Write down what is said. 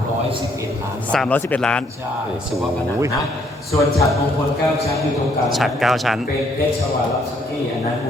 311 ล้านบาท 311 ล้าน ใช่ โอ้โห เฉพาะผนังนะส่วนฉัตรมงคล9ชั้นอยู่ตรงกลาง ฉัตร9ชั้น เป็นเพชรชวาลอฟสกี้อันนั้น